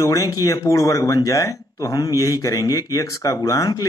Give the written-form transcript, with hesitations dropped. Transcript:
जोड़ें कि यह पूर्ण वर्ग बन जाए, तो हम यही करेंगे कि x का गुणांक।